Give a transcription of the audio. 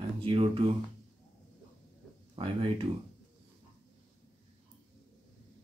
0 to pi by 2.